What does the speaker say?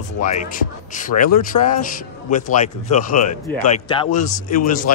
Like trailer trash with like the hood. Yeah. Like that was, it was.